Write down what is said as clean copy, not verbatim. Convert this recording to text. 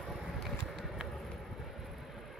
(no speech)